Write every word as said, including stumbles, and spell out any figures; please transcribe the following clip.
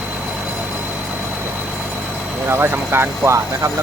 นี่เราก็ทำการกวาดนะครับ